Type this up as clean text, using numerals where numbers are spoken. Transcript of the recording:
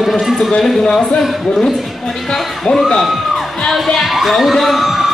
Cunoștință cu ele dumneavoastră? Vă numiți? Monica. Monica. Claudia. Claudia.